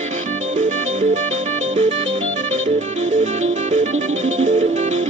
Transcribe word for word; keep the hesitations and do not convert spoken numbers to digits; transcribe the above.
(no speech)